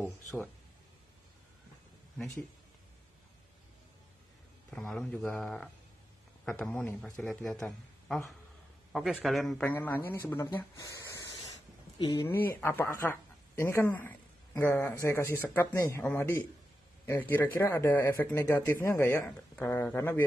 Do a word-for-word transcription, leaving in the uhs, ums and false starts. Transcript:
So, ini sih ntar malam juga ketemu nih, pasti lihat-lihatan. Oh, oke, sekalian pengen nanya nih sebenarnya. Ini apakah ini kan nggak saya kasih sekat nih Om Adi. Ya, kira-kira ada efek negatifnya nggak ya? Karena